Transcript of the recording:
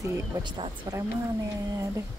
Which that's what I wanted.